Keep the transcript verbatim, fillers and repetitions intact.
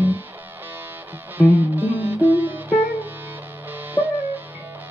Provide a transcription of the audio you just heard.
(no speech)